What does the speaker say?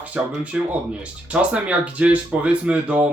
Chciałbym się odnieść. Czasem jak gdzieś, powiedzmy, do